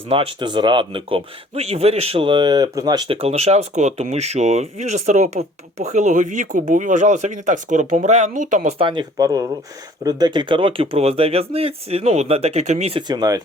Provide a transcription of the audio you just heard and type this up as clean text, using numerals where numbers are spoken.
Призначити зрадником. Ну і вирішили призначити Калнишевського, тому що він же старого похилого віку був і вважалося, він і так скоро помре. Ну там останніх декілька років проведе в'язниці, ну на декілька місяців навіть.